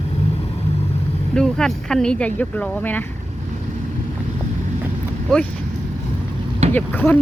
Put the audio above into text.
ดูคันนี้จะยกล้อไหมนะ อุ้ย เหยียบคน